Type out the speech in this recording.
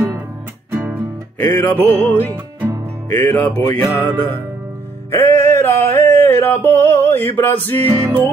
Era boi, era boiada, era boi brasino.